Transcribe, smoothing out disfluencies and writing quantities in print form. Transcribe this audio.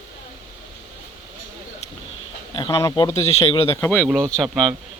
এখন আমরা পরবর্তী যে শাড়িগুলো দেখাবো এগুলো হচ্ছে আপনার